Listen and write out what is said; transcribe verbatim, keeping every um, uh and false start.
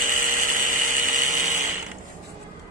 (no speech)